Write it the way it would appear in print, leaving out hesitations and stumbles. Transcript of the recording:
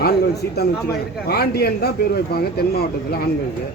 ஆண்கள் சீதான்னு வச்சுருக்காங்க. பாண்டியன் தான் பேர் வைப்பாங்க தென் மாவட்டத்தில் ஆண்களுக்கு.